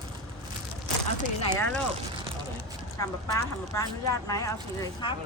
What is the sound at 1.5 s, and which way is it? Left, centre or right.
Speech, centre.